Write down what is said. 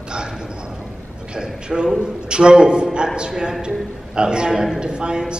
God, you got a lot of them. Okay. Trove. Trove. Atlas Reactor. And Atlas Reactor. Defiance.